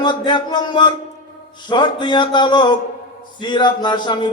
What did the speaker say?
মধ্যে এক নম্বর শর্ত ইয়া তালক স্ত্রীর আপনার স্বামীর।